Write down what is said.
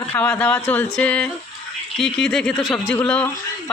খাওয়া দাওয়া চলছে। কি কি দেখি তো সবজিগুলো।